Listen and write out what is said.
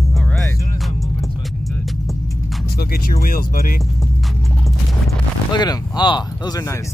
All right. As soon as I move it, it's fucking good. Let's go get your wheels, buddy. Look at them. Ah, those are nice.